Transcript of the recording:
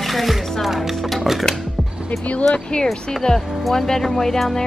Show you the size. Okay. If you look here, see the one bedroom way down there?